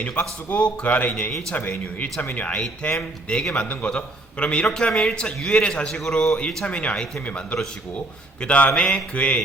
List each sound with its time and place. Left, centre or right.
0.2 s a man's voice: centre